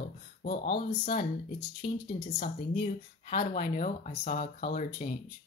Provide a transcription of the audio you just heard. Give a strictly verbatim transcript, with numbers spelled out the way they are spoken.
Well, all of a sudden, it's changed into something new. How do I know? I saw a color change.